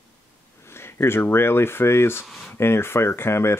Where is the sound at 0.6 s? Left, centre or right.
Left.